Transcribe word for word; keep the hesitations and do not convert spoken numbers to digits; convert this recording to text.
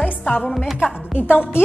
estavam no mercado. Então,